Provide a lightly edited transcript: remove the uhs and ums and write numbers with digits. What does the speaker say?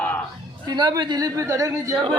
ટીનાભાઈ, દિલીપભાઈ, દરેકની જય.